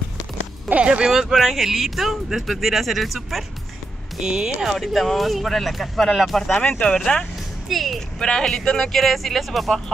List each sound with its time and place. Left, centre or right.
0.8 s speech: centre
1.3 s speech: centre
4.2 s speech: centre
4.6 s speech: centre
6.6 s speech: centre
7.6 s speech: centre
8.2 s speech: centre
9.0 s speech: centre